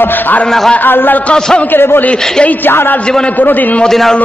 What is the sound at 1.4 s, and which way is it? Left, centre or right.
Speech, centre.